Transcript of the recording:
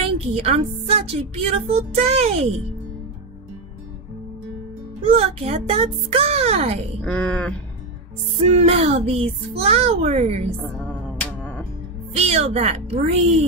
Frankie on such a beautiful day. Look at that sky. Smell these flowers. Feel that breeze.